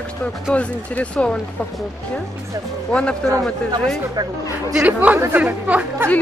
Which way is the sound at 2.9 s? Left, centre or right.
Centre.